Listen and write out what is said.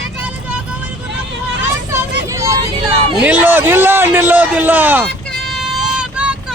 ನಿಲ್ಲೋದಿಲ್ಲ, ನಿಲ್ಲೋದಿಲ್ಲ.